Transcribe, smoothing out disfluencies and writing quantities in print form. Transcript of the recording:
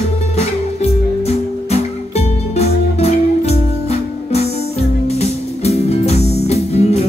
(no speech)